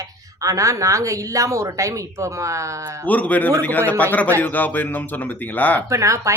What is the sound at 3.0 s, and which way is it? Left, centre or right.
Speech, left.